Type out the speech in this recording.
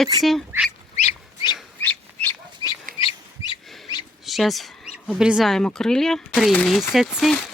Зараз обрізаємо крилля. 3 місяці.